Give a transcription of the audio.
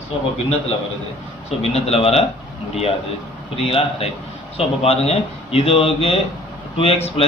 So அப்போ பின்னத்தில் வருது. So பின்னத்தில் வர முடியாது. புரியுங்களா? ரைட். ஸோ அப்போ பாருங்கள், இது 2x plus.